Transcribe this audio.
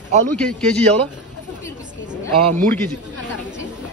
Aloo KG ಯಾವಲ್ಲ? 3 KG.